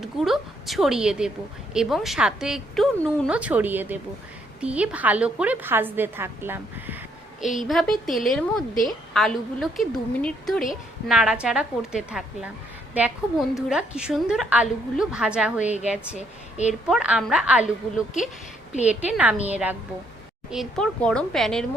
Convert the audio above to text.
গুঁড়ো ছড়িয়ে দেব এবং সাথে একটু নুনও ছড়িয়ে দেব। দিয়ে ভালো করে ভাজতে থাকলাম। এইভাবে তেলের মধ্যে আলুগুলোকে 2 মিনিট ধরে নাড়াচাড়া করতে থাকলাম। দেখো বন্ধুরা, কি সুন্দর আলুগুলো ভাজা হয়ে গেছে। এরপর আমরা আলুগুলোকে প্লেটে নামিয়ে রাখবো। এরপর গরম প্যানের।